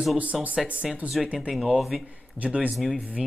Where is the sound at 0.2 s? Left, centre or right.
Right.